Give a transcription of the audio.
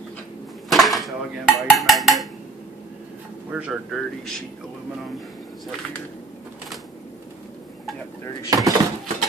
You can tell again by your magnet. Where's our dirty sheet aluminum? Is that here? Yep, dirty sheet.